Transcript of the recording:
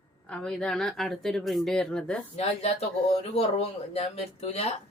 അപ്പോൾ ഇതാണ് അടുത്തൊരു പ്രിന്റ് വരുന്നത്. ഞാൻ ഇല്ലാത്ത ഒരു കുറവും ഞാൻ വരുത്തൂല.